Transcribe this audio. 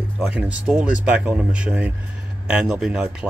I can install this back on the machine and there'll be no plug.